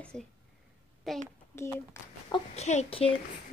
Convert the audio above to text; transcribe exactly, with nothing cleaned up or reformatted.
Thank you. Okay, kids.